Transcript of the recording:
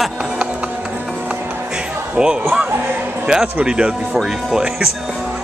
Whoa, that's what he does before he plays.